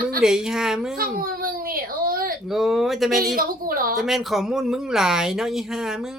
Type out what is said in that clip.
มึงเด้อีห่ามึง ข้อมูลมึงนี่ โอ้ย โอ้ย จะแม่น ดีกว่าพวกกูเหรอ จะแม่นข้อมูลมึงหลายเนาะอีห่ามึ